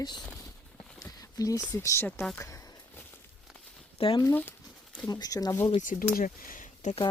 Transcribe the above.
В лісі ще так темно, тому що на вулиці дуже така.